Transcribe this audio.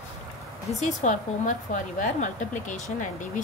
This is for homework for your multiplication and division.